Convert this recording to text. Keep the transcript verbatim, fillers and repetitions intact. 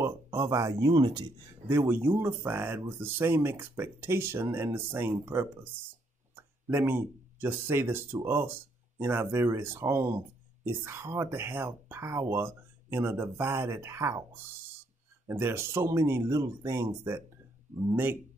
Of our unity. They were unified with the same expectation and the same purpose. Let me just say this to us in our various homes. It's hard to have power in a divided house. And there are so many little things that make